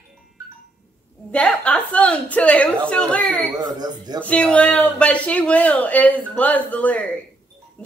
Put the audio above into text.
That I sung to it. It was two lyrics. Will, that's she will, but she will was the lyric.